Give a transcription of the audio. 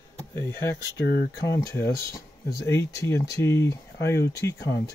A Hackster contest is AT&T IoT contest.